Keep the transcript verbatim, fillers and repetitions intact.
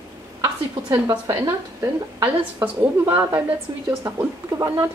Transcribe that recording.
achtzig Prozent was verändert, denn alles, was oben war beim letzten Video, ist nach unten gewandert.